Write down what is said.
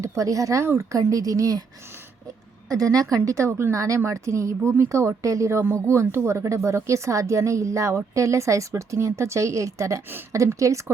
ಪರಿಹಾರ ಹುಡ್ಕೊಂಡಿದ್ದೀನಿ. ಅದನ್ನು ಖಂಡಿತವಾಗ್ಲೂ ನಾನೇ ಮಾಡ್ತೀನಿ. ಈ ಭೂಮಿಕಾ ಹೊಟ್ಟೆಯಲ್ಲಿರೋ ಮಗು ಅಂತೂ ಹೊರಗಡೆ ಬರೋಕ್ಕೆ ಸಾಧ್ಯನೇ ಇಲ್ಲ, ಹೊಟ್ಟೆಯಲ್ಲೇ ಸಾಯಿಸ್ಬಿಡ್ತೀನಿ ಅಂತ ಜೈ ಹೇಳ್ತಾರೆ. ಅದನ್ನು ಕೇಳಿಸ್ಕೊಂಡು.